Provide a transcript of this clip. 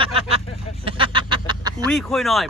อุ้ย คุยหน่อย